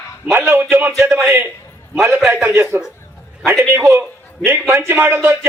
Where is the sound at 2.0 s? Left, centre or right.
Right.